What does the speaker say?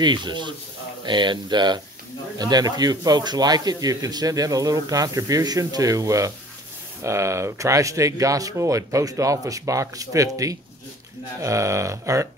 Jesus. And then if you folks like it, you can send in a little contribution to Tri-State Gospel at Post Office Box 50. Or